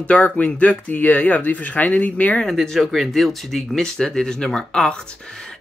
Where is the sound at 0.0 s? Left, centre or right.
Left.